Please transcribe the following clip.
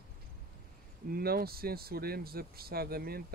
Não censuremos apressadamente.